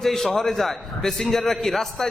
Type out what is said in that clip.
যেই শহরে যায়, প্যাসেঞ্জাররা কি রাস্তায়